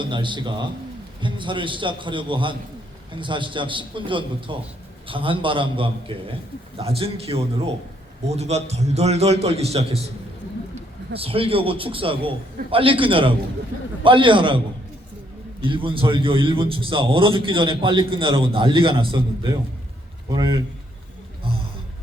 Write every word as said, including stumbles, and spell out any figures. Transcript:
날씨가 행사를 시작하려고 한 행사 시작 십 분 전부터 강한 바람과 함께 낮은 기온으로 모두가 덜덜덜 떨기 시작했습니다. 설교고 축사고 빨리 끝내라고, 빨리 하라고, 일 분 설교 일 분 축사 얼어 죽기 전에 빨리 끝내라고 난리가 났었는데요. 오늘 아,